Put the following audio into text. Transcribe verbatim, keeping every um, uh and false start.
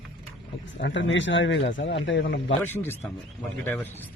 అంటే national highway కదా sir, అంటే ఏమన్నా డైవర్షన్ ఇస్తాము, వాటికి డైవర్షన్ ఇస్తాము.